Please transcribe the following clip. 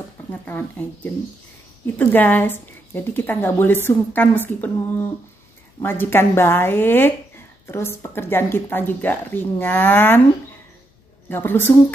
Sepengetahuan agent. Itu guys. Jadi kita nggak boleh sungkan meskipun majikan baik, terus pekerjaan kita juga ringan, nggak perlu sungkan.